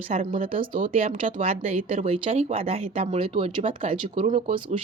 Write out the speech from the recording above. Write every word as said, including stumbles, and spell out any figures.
सारंग म्हणत असतो, ते आमच्यात वाद नाही तर वैचारिक वाद आहे, त्यामुळे तू अजिबात काळजी करू नकोस.